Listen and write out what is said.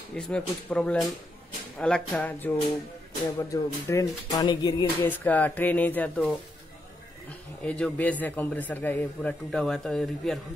इसमें कुछ प्रॉब्लम अलग था, जो यहाँ पर जो ड्रेन पानी गिर गिर के इसका ट्रे नहीं था, तो ये जो बेस है कंप्रेसर का ये पूरा टूटा हुआ था, तो ये रिपेयर हो।